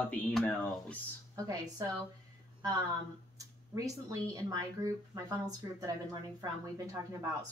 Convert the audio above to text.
The emails. Okay, so recently in my group, my funnels group that I've been learning from, we've been talking about